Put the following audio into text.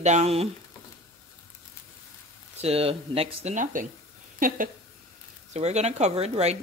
Down to next to nothing. So we're gonna cover it right